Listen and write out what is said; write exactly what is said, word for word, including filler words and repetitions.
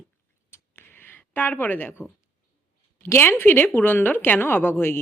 তারপরে দেখো, জ্ঞান ফিরে পুরন্দর কেন অবাক হয়ে গিয়ে?